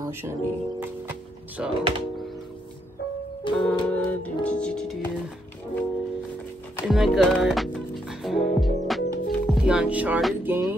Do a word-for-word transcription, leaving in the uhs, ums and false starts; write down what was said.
It shouldn't be. So, uh, do, do, do, do, do. And I got the Uncharted game.